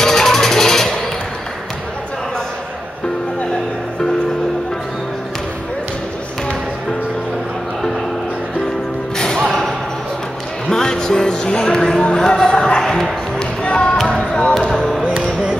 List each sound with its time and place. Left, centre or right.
0.0 s music: centre
9.5 s a sound: centre
10.7 s music: centre
12.4 s basketball bounce: left
12.8 s a sound: centre
13.4 s music: left